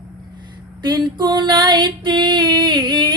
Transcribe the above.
তিন কোনায়।